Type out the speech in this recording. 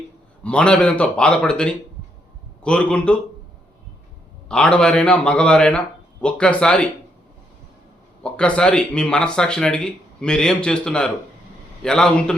మనోవేదంతో బాధపడద్దని కోరుకుంటూ, ఆడవారైనా మగవారైనా ఒక్కసారి మీ మనస్సాక్షిని అడిగి మీరేం చేస్తున్నారు, ఎలా ఉంటున్నారు.